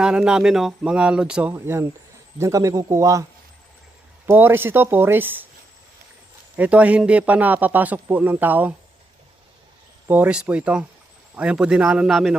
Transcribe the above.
Dinaanan namin, oh, mga lods, oh. Yan. Diyan kami kukuha. Forest ito, forest. Ito ay hindi pa napapasok po ng tao. Forest po ito. Ayan po dinaanan namin, oh.